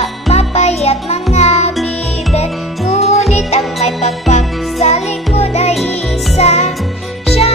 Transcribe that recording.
Mapayat mga bibe, ngunit ang may pakpak sa likod ay isa. Siya.